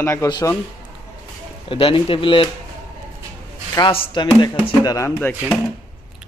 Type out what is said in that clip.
আকর্ষণ ডাইনিং টেবিলের কাজটা আমি দেখাচ্ছি, দাঁড়ান দেখেন।